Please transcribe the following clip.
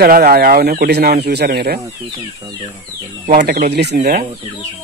ఆవుని కొట్టేసిన ఆవుని చూసారు మీరు? చూసాను, చాలా దూరం అక్కడికి వెళ్ళాం. ఒకటి ఇక్కడ వదిలేసిందే. ఒకటి వదిలేసాం.